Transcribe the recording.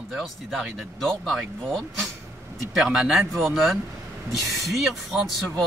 Die daar in het dorp waar ik woon, die permanent wonen, die vier Fransen wonen.